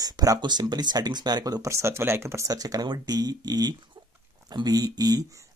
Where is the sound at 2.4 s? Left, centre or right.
Right.